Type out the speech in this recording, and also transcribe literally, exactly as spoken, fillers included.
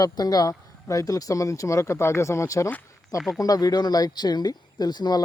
వ్యాప్తంగా రైతులకు సంబంధించి మరొక తాజా సమాచారం. తప్పకుండా వీడియోను లైక్ చేయండి, తెలిసిన వాళ్ళ.